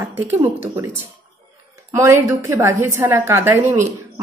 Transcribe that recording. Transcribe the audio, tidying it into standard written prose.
হাত থেকে মুক্ত করেছে। মনের দুঃখে বাঘের ছানা কাদায় নেমে।